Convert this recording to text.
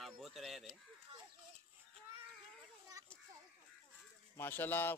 हाँ, बहुत रेयर है। माशाल्लाह।